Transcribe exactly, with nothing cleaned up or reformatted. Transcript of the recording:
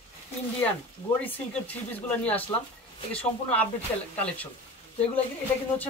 Indian গরি সিল্কের three পিসগুলো নিয়ে আসলাম, এটা সম্পূর্ণ আপডেট কালেকশন। তো এগুলো এটা কিন্তু হচ্ছে।